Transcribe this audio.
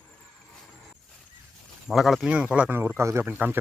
மழை காலத்துலேயும் solar panel work ஆகுது அப்படின்னு காமிக்க.